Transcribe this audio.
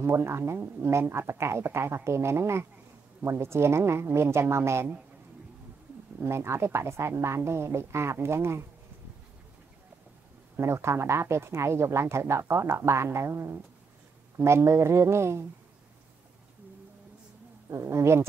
មុនអស់ហ្នឹងមិនមែនអត់ប្រកែប្រកែរបស់គេមែនហ្នឹងណា មុនវិជាហ្នឹងណា មានអញ្ចឹងមកមែន មិនអត់ទេ បដិសេធមិនបានទេ ដូចអាបអញ្ចឹងណា មនុស្សធម្មតាពេលថ្ងៃយប់ឡើងត្រូវដកកដកបានទៅ មិនមើលរឿងទេ វា។